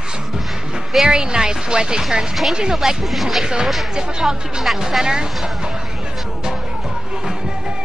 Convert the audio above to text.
Very nice fouette turns. Changing the leg position makes it a little bit difficult keeping that center.